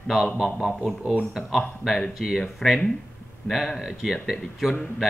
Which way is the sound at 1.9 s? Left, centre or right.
Centre.